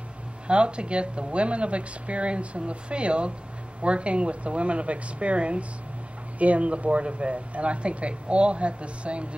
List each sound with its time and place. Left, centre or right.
0.5 s speech: right